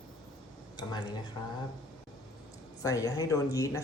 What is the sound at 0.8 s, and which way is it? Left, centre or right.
Speech, centre.